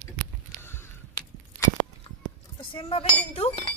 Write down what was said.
তো সেমভাবে কিন্তু।